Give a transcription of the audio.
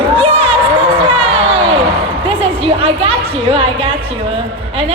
Yes, that's right. This is you. I got you. I got you. And